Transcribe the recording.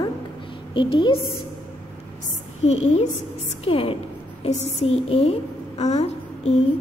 It is, he is scared. SCARED.